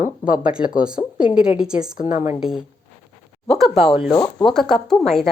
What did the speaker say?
బొబ్బట్ల కోసం పిండి రెడీ చేసుకుందామండి. ఒక బౌల్లో 1 కప్పు మైదా.